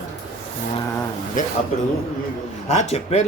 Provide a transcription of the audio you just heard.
అదే అప్పుడు చెప్పారు.